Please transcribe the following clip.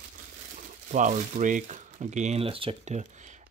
Power brake again. Let's check the